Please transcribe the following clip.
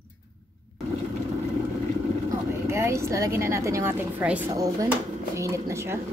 Okay guys, lalagyan na natin yung ating fries sa oven. Mainit na siya.